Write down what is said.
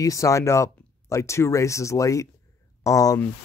He signed up like 2 races late.